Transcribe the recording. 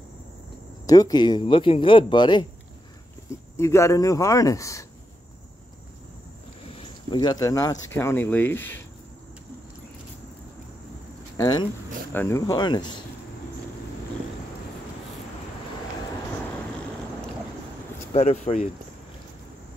Dookie, looking good, buddy. You got a new harness. We got the Notts County leash and a new harness. It's better for you.